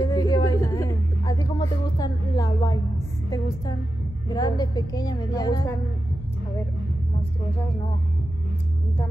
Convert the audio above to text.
Qué vaina, ¿eh? ¿A ti cómo te gustan las vainas? ¿Te gustan grandes, pequeñas, Me medianas? gustan, a ver, monstruosas no. Un